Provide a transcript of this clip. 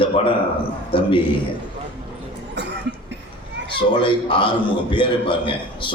இந்த படம் தம்பி சோலை ஆறுமுகம் பேரை பாருங்க.